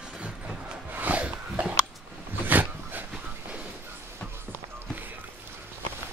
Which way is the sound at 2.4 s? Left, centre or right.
Right.